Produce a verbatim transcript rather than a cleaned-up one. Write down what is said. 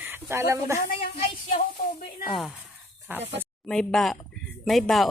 Kala mo Ano na yung ice yaho, tubig na. Ah, tapos may ba may bao.